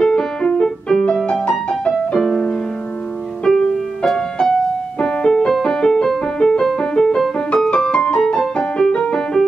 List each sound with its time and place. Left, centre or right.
0.0 s music: centre
1.9 s music: centre
3.4 s music: centre
5.0 s music: centre